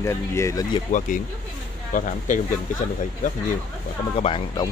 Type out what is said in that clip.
Nên về lĩnh vực hoa kiểng, cỏ thảm, cây công trình, cây xanh đô thị rất là nhiều. Và cảm ơn các bạn đã ủng.